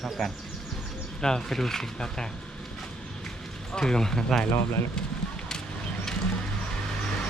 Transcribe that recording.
เท่ากัน เราไปดูสิแล้วแต่ ถือมาหลายรอบแล้วเนี่ย